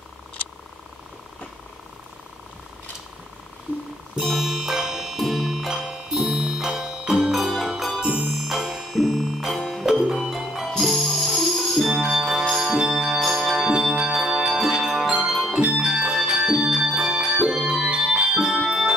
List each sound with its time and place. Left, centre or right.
4.2 s music: centre
8.0 s music: right
8.5 s music: centre
9.6 s music: centre
9.8 s music: centre
12.7 s music: centre
15.6 s music: centre
17.6 s organ: centre
18.3 s music: centre